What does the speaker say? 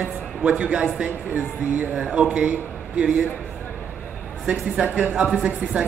What you guys think is the okay period? 60 seconds, up to 60 seconds.